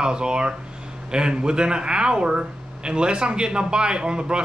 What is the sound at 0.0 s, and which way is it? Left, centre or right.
Speech, right.